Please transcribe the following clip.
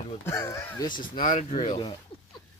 This is not a drill.